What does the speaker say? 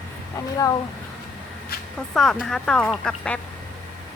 อันนี้เรา ทดสอบนะคะ ต่อกับแป๊บ